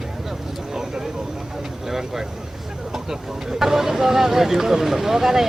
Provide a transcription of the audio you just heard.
11.